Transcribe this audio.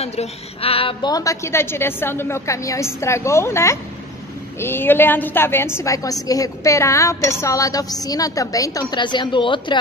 A bomba aqui da direção do meu caminhão estragou, né? E o Leandro tá vendo se vai conseguir recuperar. O pessoal lá da oficina também estão trazendo